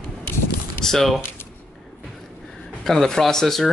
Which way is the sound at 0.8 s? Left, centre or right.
Centre.